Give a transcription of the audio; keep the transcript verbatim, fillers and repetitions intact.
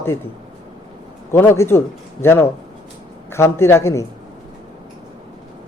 অতিথি, কোনো কিছুর যেন খামতি রাখেনি।